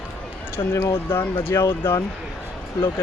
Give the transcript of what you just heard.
চন্দ্রিমা উদ্যান বা জিয়া উদ্যান লোকে।